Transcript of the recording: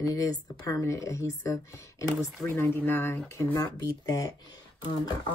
And it is the permanent adhesive, and it was $3.99. Cannot beat that. I